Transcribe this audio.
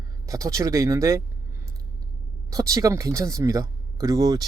다 터치로 돼 있는데 터치감 괜찮습니다. 그리고